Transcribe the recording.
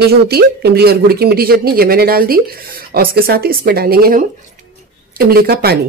जो होती है इमली और गुड़ की मीठी चटनी, ये मैंने डाल दी। और उसके साथ ही इसमें डालेंगे हम इमली का पानी।